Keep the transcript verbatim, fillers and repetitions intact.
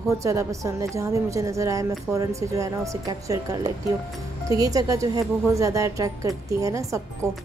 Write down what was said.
बहुत ज़्यादा पसंद है। जहाँ भी मुझे नज़र आए, मैं फ़ौरन से जो है ना उसे कैप्चर कर लेती हूँ। तो ये जगह जो है बहुत ज़्यादा अट्रैक्ट करती है ना सबको।